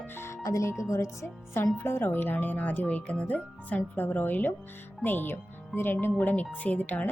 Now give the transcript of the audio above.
അതിലേക്ക് കുറച്ച് സൺഫ്ലവർ ഓയിലാണ് ഞാൻ ആദ്യം ഒഴിക്കുന്നത്. സൺഫ്ലവർ ഓയിലും നെയ്യും ഇത് രണ്ടും കൂടെ മിക്സ് ചെയ്തിട്ടാണ്.